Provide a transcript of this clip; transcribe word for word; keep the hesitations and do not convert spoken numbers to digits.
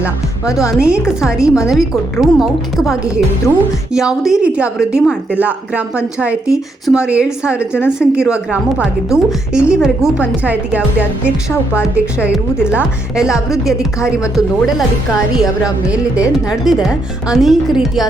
ಮತ್ತು ಅನೇಕ ಸಾರಿ ಮನವಿ ಕೊಟ್ಟರು, ಮೌಖಿಕವಾಗಿ ಹೇಳಿದ್ರು, ಯಾವುದೇ ರೀತಿಯ ಅಭಿವೃದ್ಧಿ ಮಾಡ್ತಿಲ್ಲ. ಗ್ರಾಮ ಪಂಚಾಯತಿ ಸುಮಾರು ಏಳು ಸಾವಿರ ಜನಸಂಖ್ಯೆ ಇರುವ ಗ್ರಾಮವಾಗಿದ್ದು, ಇಲ್ಲಿವರೆಗೂ ಪಂಚಾಯತಿಗೆ ಯಾವುದೇ ಅಧ್ಯಕ್ಷ, ಉಪಾಧ್ಯಕ್ಷ ಇರುವುದಿಲ್ಲ. ಎಲ್ಲ ಅಭಿವೃದ್ಧಿ ಅಧಿಕಾರಿ ಮತ್ತು ನೋಡಲ್ ಅಧಿಕಾರಿ ಅವರ ಮೇಲಿದೆ ನಡೆದಿದೆ. ಅನೇಕ ರೀತಿಯ.